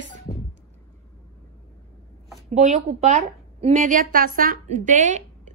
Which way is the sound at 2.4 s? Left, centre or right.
Centre.